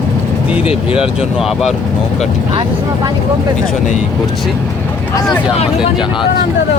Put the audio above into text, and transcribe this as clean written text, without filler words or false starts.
তীরে ভিড়ার জন্য আবার নৌকাটিকে পিছনেই করছি। এই যে আমাদের জাহাজ।